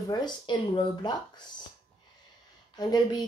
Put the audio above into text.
Universe in Roblox. I'm going to be